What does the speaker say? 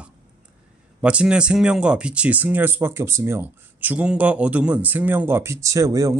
마침내 생명과 빛이 승리할 수밖에 없으며 죽음과 어둠은 생명과 빛의 외형에